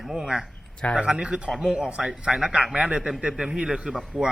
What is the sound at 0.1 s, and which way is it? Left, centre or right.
A man's voice, centre.